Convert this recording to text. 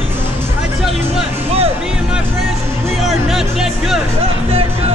I tell you what, me and my friends, we are not that good. Not that good.